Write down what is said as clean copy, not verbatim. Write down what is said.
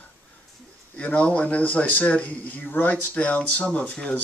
You know, and as I said, he writes down some of his